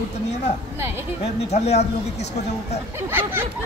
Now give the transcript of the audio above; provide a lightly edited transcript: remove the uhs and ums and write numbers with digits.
नहीं है ना? नहीं। फिर निठल्ले आदमियों की किसको जरूरत है?